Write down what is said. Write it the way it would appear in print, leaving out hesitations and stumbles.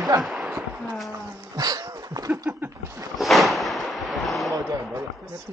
Lie down, brother.